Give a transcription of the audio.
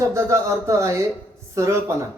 शब्दाचा अर्थ आहे सरळपणा.